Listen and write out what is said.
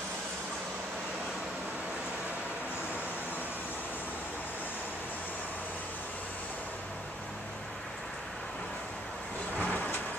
(no speech)